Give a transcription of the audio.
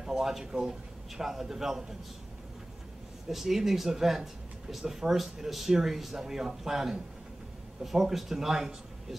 Technological developments. This evening's event is the first in a series that we are planning. The focus tonight is